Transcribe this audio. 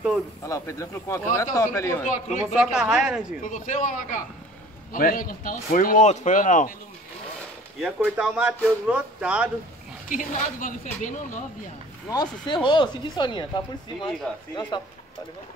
Todo. Olha lá, o Pedrão colocou uma câmera top ali, mano. Tomou só a carraia, né, Dinho? Foi você ou a H? Foi o outro, foi ou não? Ia cortar o Matheus lotado. Que nada, o bagulho foi bem no 9, viado. Nossa, você errou, senti Soninha, tá por cima. Se liga, se liga. Nossa, tá levantando.